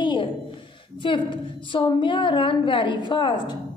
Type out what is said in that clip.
नहीं है। Fifth, Saumya run very fast.